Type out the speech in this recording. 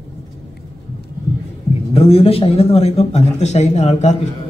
ഇന്റർവ്യൂവിലെ ഷൈൻ എന്ന് പറയുമ്പോൾ അങ്ങനത്തെ ഷൈൻ ആൾക്കാർക്ക് ഇഷ്ടം.